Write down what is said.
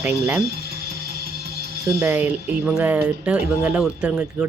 டைமில். ஸோ இந்த இவங்கெல்லாம் ஒருத்தவங்க கூட.